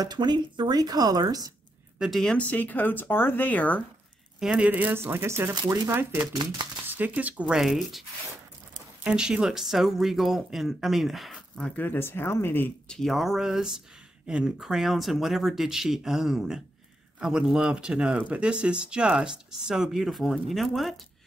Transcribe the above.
23 colors. The DMC codes are there. And it is, like I said, a 40 by 50. Stick is great. And she looks so regal. And I mean, my goodness, how many tiaras and crowns and whatever did she own? I would love to know. But this is just so beautiful. And you know what?